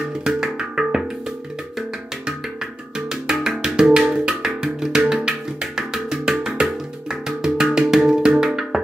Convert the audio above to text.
(no speech)